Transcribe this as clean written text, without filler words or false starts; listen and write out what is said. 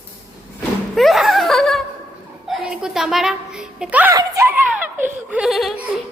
കുത്താൻ പാടാ, കാണിച്ചരാ.